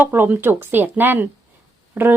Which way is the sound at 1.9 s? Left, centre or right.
Right.